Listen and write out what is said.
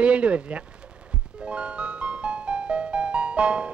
ചെയ്യേണ്ടി വരില്ല.